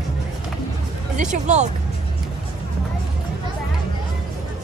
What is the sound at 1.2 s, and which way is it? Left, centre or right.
Speech, right.